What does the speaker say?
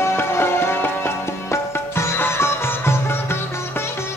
(no speech)